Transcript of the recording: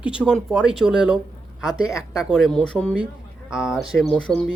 কিছুক্ষণ পরেই চলে এলো হাতে একটা করে মৌসম্বি, আর সে মৌসম্বি।